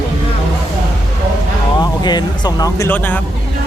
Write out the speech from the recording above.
อ๋อโอเค ส่งน้องขึ้นรถนะครับ